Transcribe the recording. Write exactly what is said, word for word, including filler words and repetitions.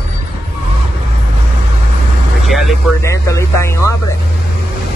Porque ali por dentro ali tá em obra.